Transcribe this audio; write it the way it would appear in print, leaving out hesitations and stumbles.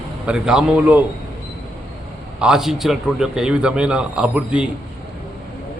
మరి గ్రామంలో ఆశించినటువంటి యొక్క ఏ విధమైన అభివృద్ధి.